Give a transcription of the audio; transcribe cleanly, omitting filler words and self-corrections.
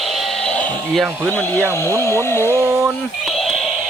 มันเอียงพื้นมันเอียงหมุนหมุนหมุน